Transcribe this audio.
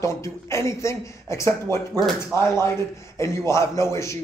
Don't do anything except where it's highlighted, and you will have no issue.